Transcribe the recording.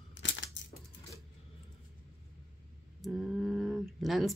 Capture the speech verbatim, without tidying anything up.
Mm, nothing.